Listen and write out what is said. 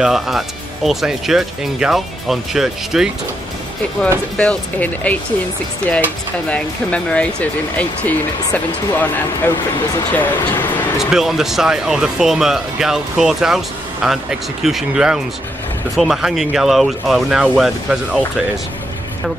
Are at All Saints Church in Galle on Church Street. It was built in 1868 and then commemorated in 1871 and opened as a church. It's built on the site of the former Galle courthouse and execution grounds. The former hanging gallows are now where the present altar is. We're